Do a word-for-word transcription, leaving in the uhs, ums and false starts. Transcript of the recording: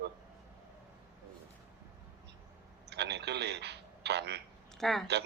อันนี้คือเลขฝัน ค่ะ จาก